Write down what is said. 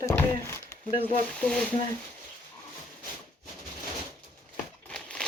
Таке безлактозне.